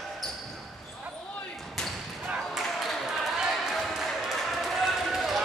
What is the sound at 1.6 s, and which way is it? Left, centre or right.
Basketball bounce, centre.